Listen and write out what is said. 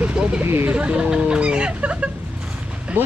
Oh gitu.